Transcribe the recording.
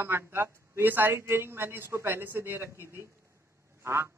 Command था। तो ये सारी ट्रेनिंग मैंने इसको पहले से दे रखी थी। हाँ।